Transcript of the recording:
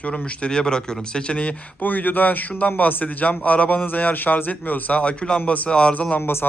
Müşteriye bırakıyorum seçeneği. Bu videoda şundan bahsedeceğim. Arabanız eğer şarj etmiyorsa akü lambası, arıza lambası.